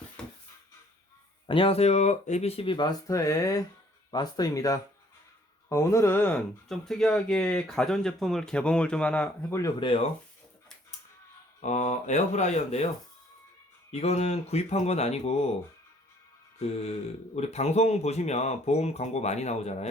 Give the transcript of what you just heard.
안녕하세요. ABCB 마스터의 마스터입니다. 오늘은 좀 특이하게 가전제품을 개봉을 좀 하나 해보려고 그래요. 에어프라이어인데요. 이거는 구입한 건 아니고 우리 방송 보시면 보험 광고 많이 나오잖아요.